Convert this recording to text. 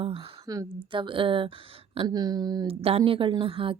ಧಾನ್ಯಗಳನ್ನ ಹಾಕಿ.